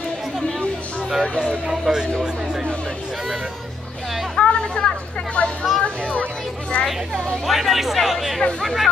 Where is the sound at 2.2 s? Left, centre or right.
Centre.